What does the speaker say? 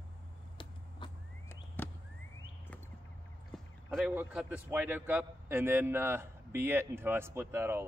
I think we'll cut this white oak up and then be it until I split that all